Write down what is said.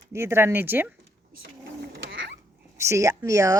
Nedir anneciğim? Bir şey yapmıyor.